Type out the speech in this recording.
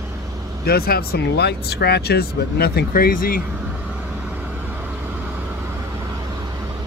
Does have some light scratches, but nothing crazy.